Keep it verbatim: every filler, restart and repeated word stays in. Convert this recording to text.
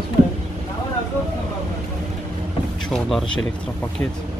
Чордараш электропакет.